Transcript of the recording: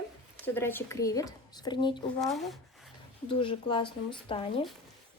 Це, до речі, крівіт, зверніть увагу. В дуже класному стані.